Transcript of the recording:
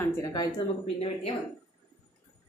കാണിച്ചു തരാം. കഴുത്ത് നമുക്ക് പിന്നെ വെട്ടിയാൽ മതി.